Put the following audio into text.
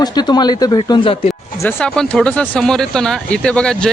गोष्टी तुम्हाला इथे भेटून जातील. जसं आपण थोडंसं समोर येतो ना, इथे बघा जय.